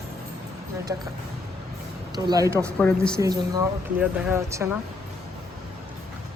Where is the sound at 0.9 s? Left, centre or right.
Centre.